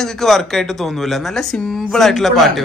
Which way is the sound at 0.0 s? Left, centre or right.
Centre.